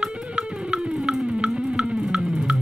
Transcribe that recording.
(no speech)